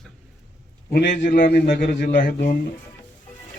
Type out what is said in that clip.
पुणे जिल्हा आणि नगर जिल्हा हे दोन.